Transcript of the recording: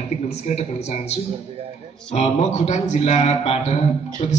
हार्दिक नमस्कार टक्राउन चाहन्छु। म खोटाङ जिल्लाबाट।